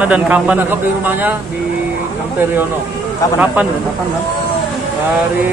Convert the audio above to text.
Dan kapan? Ditangkap di rumahnya di Gang Teriono. Kapan? Kapan? Hari